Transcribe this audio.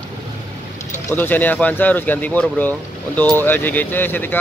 Untuk Xenia Avanza harus ganti mur bro. Untuk LJGC C3